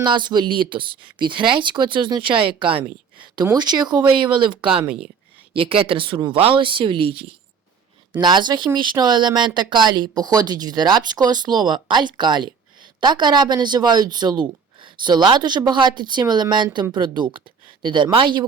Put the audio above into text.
Назву літос, від грецького це означає камінь, тому що його виявили в камені, яке трансформувалося в літій. Назва хімічного елемента калій походить від арабського слова аль-калі. Так араби називають золу. Зола дуже багатий цим елементом продукт. Недарма її.